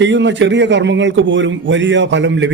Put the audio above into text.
ചെയ്യുന്ന ചെറിയ കർമ്മങ്ങൾക്ക് പോലും വലിയ ഫലം.